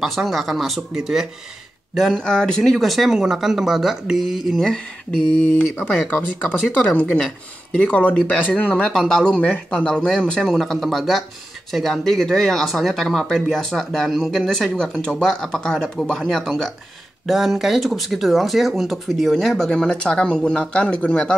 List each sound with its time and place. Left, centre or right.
0.0 s speech: centre
5.4 s speech: centre